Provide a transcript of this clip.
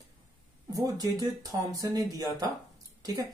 वो जे J Thomson ने दिया था, ठीक है।